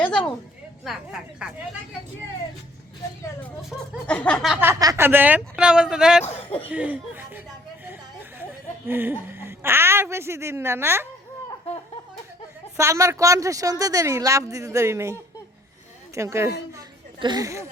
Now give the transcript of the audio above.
যাবো না, থাক থাক। দেন না বলতে দেন, আর বেশি দিন না। না, সালমার কণ্ঠ শুনতে দেরি, লাভ দিতে দেরি নেই। কেমন করে?